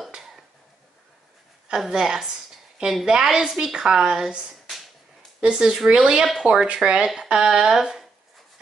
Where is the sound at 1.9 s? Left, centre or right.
Centre.